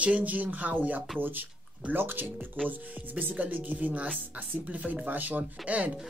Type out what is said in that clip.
Changing how we approach blockchain, because it's basically giving us a simplified version and